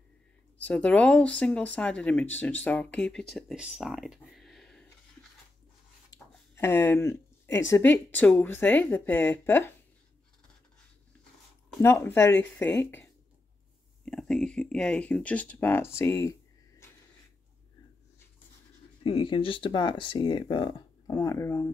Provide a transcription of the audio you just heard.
So they're all single-sided images, so I'll keep it at this side. It's a bit toothy, the paper. Not very thick. I think you can, yeah, you can just about see. I think you can just about see it, but I might be wrong.